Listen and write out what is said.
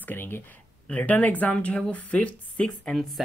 करेंगे। Written exam जो है वो 5th, 6th and